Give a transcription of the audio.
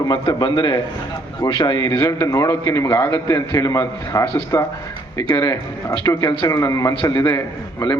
ಮತ್ತೆ ಬಂದರೆ ಬಹುಶಃ ಈ ರಿಸಲ್ಟ್ ನೋಡೋಕ್ಕೆ ನಿಮ್ಗೆ ಆಗತ್ತೆ ಅಂತ ಹೇಳಿ ಮಾತು ಆಶಿಸ್ತಾ, ಏಕೆಂದರೆ ಅಷ್ಟು ಕೆಲಸಗಳು ನನ್ನ ಮನಸ್ಸಲ್ಲಿದೆ. ಮಲೆ.